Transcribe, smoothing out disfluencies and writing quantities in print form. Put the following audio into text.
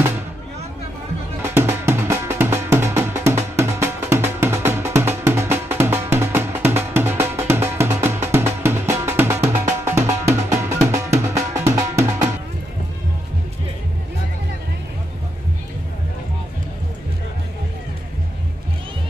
(no speech)